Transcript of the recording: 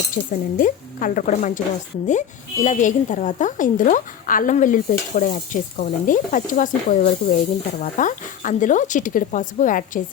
చేశానండి. కలర్ కూడా మంచిగా వస్తుంది. ఇలా వేగిన తర్వాత ఇందులో అల్లం వెల్లుల్లి పేస్ట్ కూడా యాడ్ చేసుకోవాలండి. పచ్చివాసన పోయే వరకు వేగిన తర్వాత అందులో చిటికెడు పసుపు యాడ్ చేసి.